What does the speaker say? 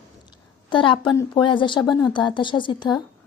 तर आपण पोळ्या जशा बनवता तशाच इथं.